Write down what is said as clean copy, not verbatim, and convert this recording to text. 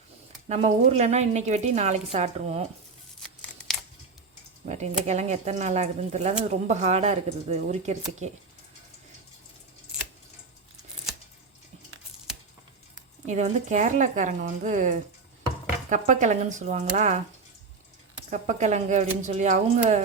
நம்ம ஊர்லனா இன்றைக்கி வெட்டி நாளைக்கு சாப்பிட்ருவோம். பட் இந்த கிழங்கு எத்தனை நாள் ஆகுதுன்னு தெரியல. அது ரொம்ப ஹார்டாக இருக்குது இது உரிக்கிறதுக்கே. இதை வந்து கேரளாக்காரங்க வந்து கப்பக்கிழங்குன்னு சொல்லுவாங்களா, கப்பக்கிழங்கு அப்படின்னு சொல்லி அவங்க.